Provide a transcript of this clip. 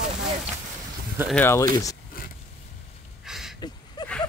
Here, I'll let you.